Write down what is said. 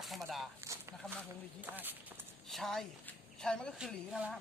ธรรมดานะครับนะเหิงหลียี่อ้าย ชัยชัยมันก็คือหลีนั่นแหละฮะ